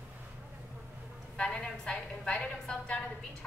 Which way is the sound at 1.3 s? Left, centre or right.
Centre.